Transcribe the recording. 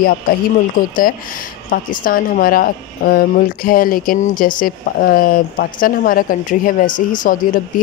आपका ही मुल्क होता है। पाकिस्तान हमारा मुल्क है, लेकिन जैसे पाकिस्तान हमारा कंट्री है वैसे ही सऊदी अरब भी।